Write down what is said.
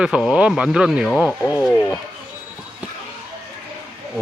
에서 만들었네요. 오.